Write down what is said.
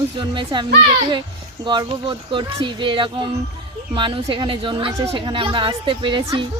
জন্মেছে, আমি নিজেকে গর্ববোধ করছি যে এরকম মানুষ এখানে জন্মেছে, সেখানে আমরা আসতে পেরেছি।